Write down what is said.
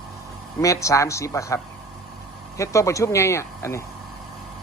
เมตร 30 อะครับ เฮ็ดโต๊ะประชุมใหญ่อะ อันนี้